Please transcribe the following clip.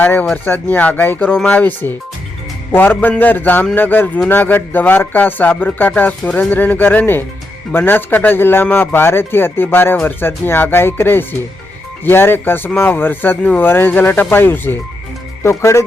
ભારે વરસાદની આગાહી કરવામાં આવી છે. પોરબંદર, જામનગર, જૂનાગઢ, દ્વારકા, સાબરકાંઠા, સુરેન્દ્રનગર અને બનાસકાંઠા જિલ્લામાં ભારેથી અતિભારે વરસાદની આગાહી કરી છે, જ્યારે કચ્છમાં વરસાદનું ઓરેન્જ એલર્ટ અપાયું છે. તો ખેડૂત.